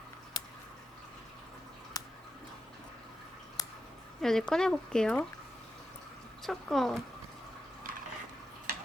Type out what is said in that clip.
이제 꺼내볼게요. 잠깐.